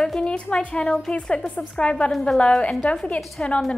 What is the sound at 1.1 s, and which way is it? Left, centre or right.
A woman's voice, left.